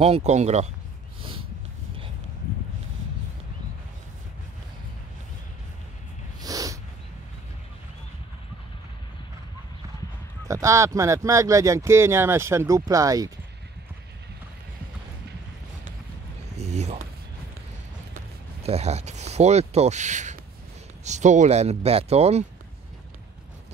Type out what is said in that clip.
Hongkongra. Tehát átmenet meg legyen kényelmesen dupláig. Jó. Tehát foltos stolen beton.